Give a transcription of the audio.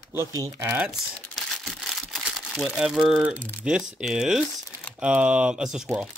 Looking at whatever this is. It's a squirrel.